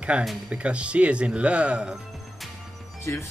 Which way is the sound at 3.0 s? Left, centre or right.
Left.